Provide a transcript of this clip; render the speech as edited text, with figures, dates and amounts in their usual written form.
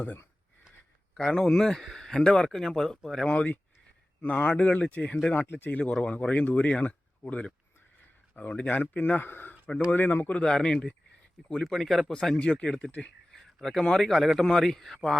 കാരണം ഒന്ന്, എന്റെ വർക്ക് ഞാൻ പരമാവധി നാടുകളിൽ എന്റെ നാട്ടിൽ ചെയ്യൽ കുറവാണ്, കുറേ ദൂരെയാണ് കൂടുതലും. അതുകൊണ്ട് ഞാൻ പിന്നെ പണ്ട് മുതലേ നമുക്കൊരു ധാരണയുണ്ട്, ഈ കൂലിപ്പണിക്കാരിപ്പോൾ സഞ്ചിയൊക്കെ എടുത്തിട്ട് അതൊക്കെ മാറി, കാലഘട്ടം മാറി. അപ്പോൾ.